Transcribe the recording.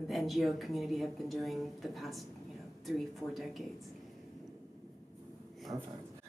The NGO community have been doing the past 3-4 decades. Perfect.